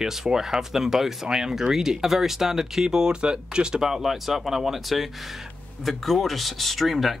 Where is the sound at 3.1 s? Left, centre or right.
Right.